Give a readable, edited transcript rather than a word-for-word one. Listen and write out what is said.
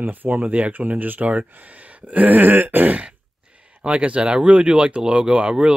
In the form of the actual Ninjastar. And like I said, I really do like the logo. I really